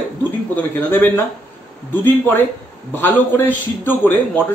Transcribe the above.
দুদিন প্রথমে খেতে দেবেন না, দুদিন পরে ভালো করে সিদ্ধ করে মটর।